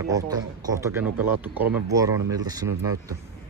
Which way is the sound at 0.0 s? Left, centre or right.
Centre.